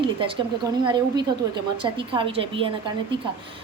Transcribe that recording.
લીધા છે, કેમ કે ઘણીવાર એવું બી થતું હોય કે મરચાં તીખા આવી જાય, બિયાના કારણે તીખા.